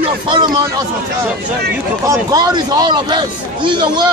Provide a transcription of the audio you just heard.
Your fellow man as yourself. But God is all of us. He's the way.